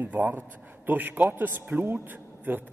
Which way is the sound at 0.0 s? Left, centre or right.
Right.